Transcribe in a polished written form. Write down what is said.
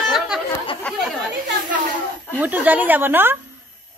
মোৰতো জ্বলি যাব ন?